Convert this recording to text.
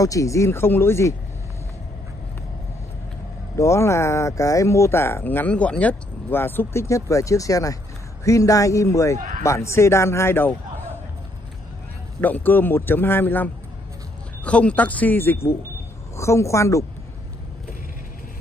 Chỉ zin không lỗi gì. Đó là cái mô tả ngắn gọn nhất và xúc tích nhất về chiếc xe này. Hyundai i10 bản sedan hai đầu, động cơ 1.25, không taxi dịch vụ, không khoan đục.